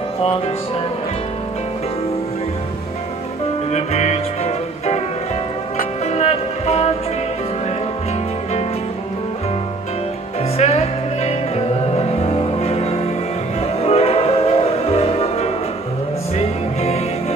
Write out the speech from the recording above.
On the sand, in the beach boys, let the palm trees lay, settling singing.